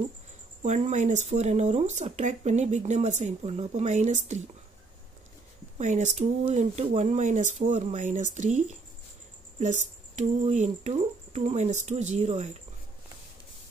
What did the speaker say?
1 minus 4 என்ன வரும்? Subtract பண்ணி big number sign பண்ணணும். அப்போ minus 3 minus 2 into 1 minus 4 minus 3 plus 2 into 2 minus 2 0 ஆகிடும்.